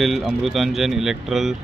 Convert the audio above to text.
Amrutanjan Electral.